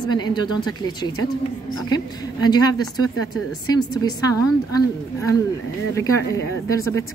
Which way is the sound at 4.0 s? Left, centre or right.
Centre.